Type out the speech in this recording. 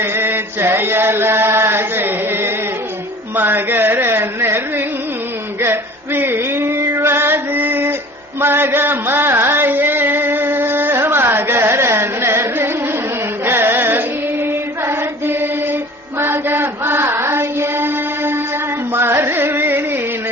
செயலாகே மகர நெருங்க வீழ்வது மகமாய மகர நெருங்க வீழ்வது மகமாய. மறுவினின்.